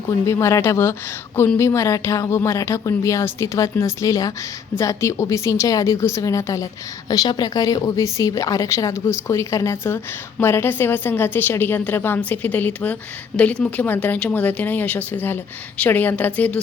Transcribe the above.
कुणबी मराठा व कुणबी मराठा व मराठा कुणबी या अस्तित्वात नसलेल्या जाती ओबीसींच्या यादीत घुसविण्यात आल्यात. अशा प्रकारे ओबीसी आरक्षणात घुसखोरी करण्याचं मराठा सेवा संघाचे षडयंत्र बामसेफी दलित व दलित मुख्यमंत्र्यांच्या मदतीनं यशस्वी झालं. षडयंत्राचे हे.